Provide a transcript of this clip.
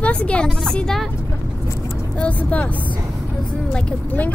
Bus again, did you see that? That was the bus. It was in like a blink.